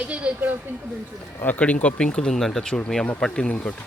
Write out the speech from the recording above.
ఇక్కడ పింక్. అక్కడ ఇంకో పింక్ ఉందంట చూడు, మీ అమ్మ పట్టింది ఇంకోటి.